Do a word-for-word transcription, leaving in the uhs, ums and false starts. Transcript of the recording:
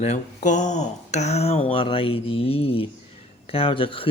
แล้วก็เก้าอะไรดี เก้าจะขึ้น